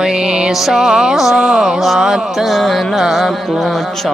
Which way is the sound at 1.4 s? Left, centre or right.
Centre.